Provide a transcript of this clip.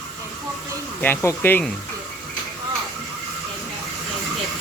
แกงคั่วกลิ้ง แกงคั่วกลิ้ง แล้วก็แกงเผ็ด